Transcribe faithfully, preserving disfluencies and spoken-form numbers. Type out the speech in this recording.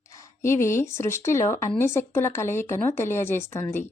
ఇవి సృష్టిలో అన్ని శక్తుల కలయికను తెలియజేస్తుంది.